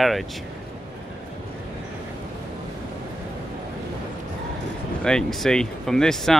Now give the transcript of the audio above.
Garage. There you can see from this side.